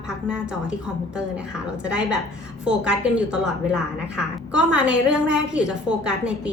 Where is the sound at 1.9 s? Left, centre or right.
Centre.